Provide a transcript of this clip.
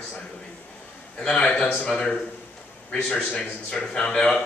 Livy. And then I had done some other research things and sort of found out.